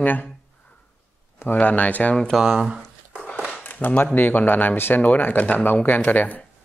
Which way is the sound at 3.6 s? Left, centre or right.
Left.